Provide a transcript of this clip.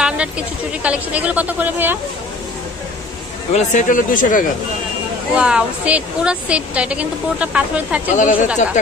Standard কিছু চুড়ি collection, এগুলো কত করে ভাইয়া? এগুলো সেট হলো 200 টাকা। ওয়াও, সেট, পুরো সেটটা, এটা কিন্তু পুরোটা পাথরের থাকছে 200 টাকা।